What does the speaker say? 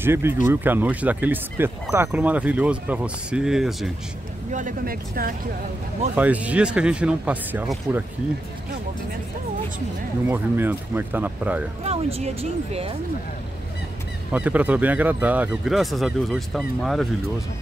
Big Wheel, que à noite dá aquele espetáculo maravilhoso para vocês, gente. E olha como é que tá aqui, ó. Faz dias que a gente não passeava por aqui. Não, o movimento tá ótimo, né? E o movimento, como é que tá na praia? Pra um dia de inverno. Uma temperatura bem agradável. Graças a Deus hoje está maravilhoso.